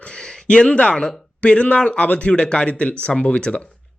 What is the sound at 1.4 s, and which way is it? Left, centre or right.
Speech, left.